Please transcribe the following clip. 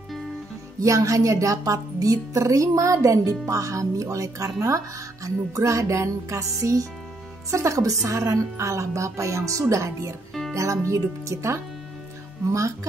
Yang hanya dapat diterima dan dipahami oleh karena anugerah dan kasih serta kebesaran Allah Bapa yang sudah hadir dalam hidup kita, maka